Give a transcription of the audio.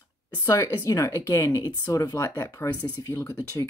So, as you know, again, it's sort of like that process. If you look at the two